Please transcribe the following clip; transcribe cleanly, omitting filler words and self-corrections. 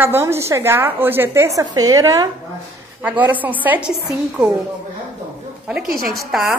Acabamos de chegar, hoje é terça-feira, agora são 7h05. Olha aqui, gente, tá.